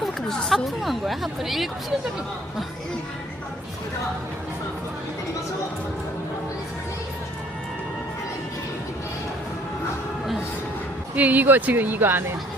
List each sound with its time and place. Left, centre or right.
0.0 s speech: centre
11.1 s speech: right